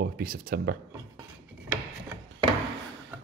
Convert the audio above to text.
Of a piece of timber.